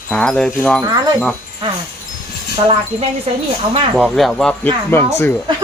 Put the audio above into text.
หาเลยพี่น้อง หาเลย เนาะ สลากกินแบ่งที่ไสมีเอามา บอกแล้วว่าปิดเมืองซื้อ